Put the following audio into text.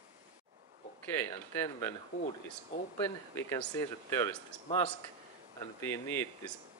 Okay, and then when hood is open, we can see that there is this mask, and we need this.